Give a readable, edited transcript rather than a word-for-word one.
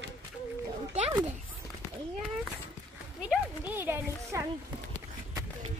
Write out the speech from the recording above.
Go down the stairs. We don't need any sun.